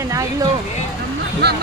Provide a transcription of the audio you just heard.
నా ఇల్లు.